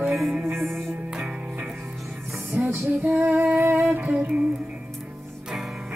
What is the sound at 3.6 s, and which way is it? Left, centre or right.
Music, right.